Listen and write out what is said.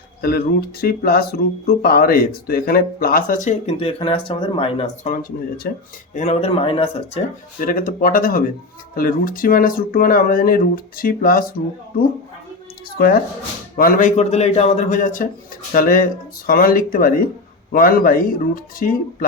তাহলে root three plus root two power x। তো এখানে প্লাস আছে, কিন্তু এখানে আসছে আমাদের মাইনাস, সমান চিহ্ন হয়ে যাচ্ছে। এখানে আমাদের মাইনাস আছে, তো এটাকে তো পটাতে হবে। তাহলে root three minus root two মানে আমরা জানি root three plus root two square। One by করে দিলে এটা আমাদের হয়ে যাচ্ছে। তাহলে সমান লিখতে পারি one by root three।